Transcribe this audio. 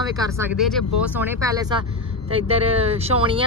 کر سکدے جے، بہت سوہنے پیلس آ۔ تے ایدھر چھاؤنی۔